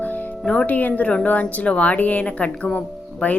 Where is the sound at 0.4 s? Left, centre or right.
Centre.